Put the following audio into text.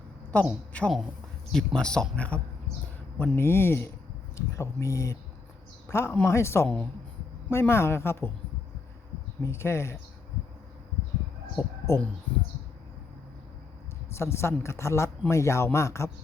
ต้องช่องหยิบมาส่องนะครับ วันนี้ เรามี พระมาให้ส่อง ไม่มากนะครับผม มีแค่ 6 องค์ สั้นๆกระทัดรัดไม่ยาวมากครับ